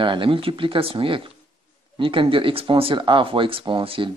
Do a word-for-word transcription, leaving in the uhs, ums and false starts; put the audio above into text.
La multiplication، ياك؟ ملي كندير exponentielle a fois exponentielle.